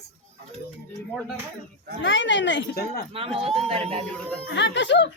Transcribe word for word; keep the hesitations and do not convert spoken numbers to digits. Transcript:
नाही नाही नाही. हा, कसू.